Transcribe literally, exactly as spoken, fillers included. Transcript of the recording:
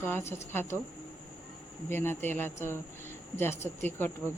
तो असंच खातो, बिना तेलाचं, जास्त तिखट वगैरे.